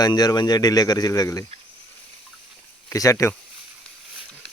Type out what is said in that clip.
अंजर बंजर ढिले करशील सगळे. खिशात ठेव.